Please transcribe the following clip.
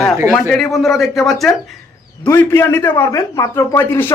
Oman teddy বন্ধুরা দেখতে পাচ্ছেন, দুই পেয়ার নিতে পারবেন মাত্র 3500।